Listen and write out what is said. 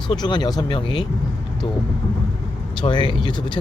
소중한 6명이 또 저의 유튜브 채널.